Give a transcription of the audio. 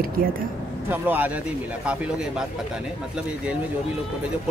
किया था। हम लोग आज़ादी मिला, काफ़ी लोग ये बात पता नहीं, मतलब ये जेल में जो भी लोग को भेजे।